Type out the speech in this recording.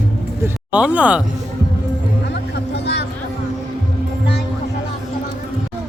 Dur. Allah. Ama kapalı Azkaban. Ben kapalı Azkaban'ı.